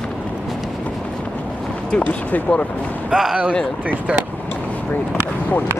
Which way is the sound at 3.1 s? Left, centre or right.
Centre.